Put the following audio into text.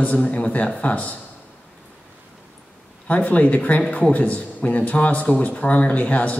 And without fuss. Hopefully the cramped quarters, when the entire school was primarily housed